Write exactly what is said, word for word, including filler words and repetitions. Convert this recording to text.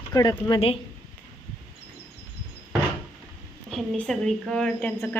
कडकमध्ये. ह्यांनी सगळीकड त्यांचं.